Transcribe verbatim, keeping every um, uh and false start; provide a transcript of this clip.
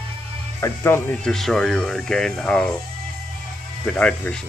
I don't need to show you again how the night vision